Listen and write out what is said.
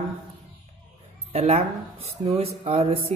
Alarm, snooze or.